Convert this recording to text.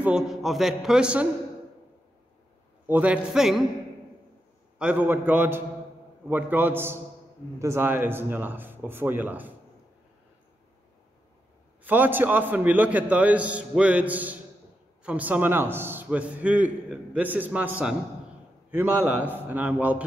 Of that person or that thing over what God's desire is in your life or for your life. Far too often we look at those words from someone else with who, this is my son, whom I love, and I am well